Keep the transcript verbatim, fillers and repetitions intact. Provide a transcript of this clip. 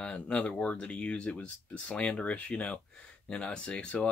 Another word that he used, it was slanderous, you know. And I say, so.